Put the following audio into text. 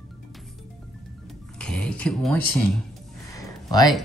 Okay, keep watching. Right.